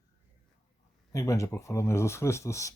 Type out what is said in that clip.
Niech będzie pochwalony Jezus Chrystus.